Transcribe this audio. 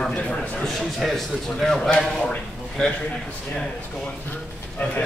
She has such a narrow back. Okay. It's going through.